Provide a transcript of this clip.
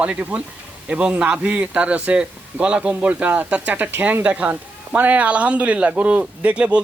কোয়ালিটিফুল এবং নাভি তার আছে, গলা কম্বলটা, তার চারটা ঠ্যাং দেখান, মানে আলহামদুলিল্লাহ গরু দেখলে।